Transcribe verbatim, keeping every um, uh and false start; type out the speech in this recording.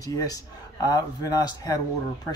T S. Uh, we've been asked how to order a pressure.